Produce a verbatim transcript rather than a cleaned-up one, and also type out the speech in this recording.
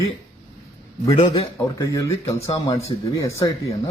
ಬಿಡದೆ ಅವ್ರ ಕೈಯಲ್ಲಿ ಕೆಲಸ ಮಾಡಿಸಿದ್ದೀವಿ. S I ಟಿಯನ್ನ.